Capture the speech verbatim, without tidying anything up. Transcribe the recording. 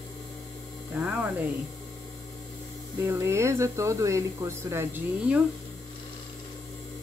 Tá? Olha aí. Beleza, todo ele costuradinho.